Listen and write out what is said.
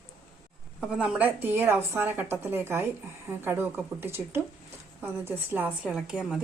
അപ്പോൾ നമ്മുടെ തീയൽ അവസാന ഘട്ടത്തിലേക്കായി കടുവൊക്കെ പൊട്ടിച്ചിട്ടു. ഒന്ന് ജസ്റ്റ് ലാസ്റ്റിൽ ഇളക്കിയാൽ മതി.